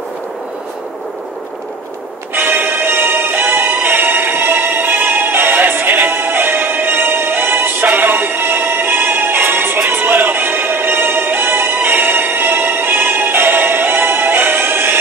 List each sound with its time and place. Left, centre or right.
2.3 s music: right